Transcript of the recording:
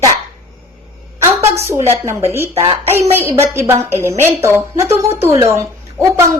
Ang pagsulat ng balita ay may iba't ibang elemento na tumutulong upang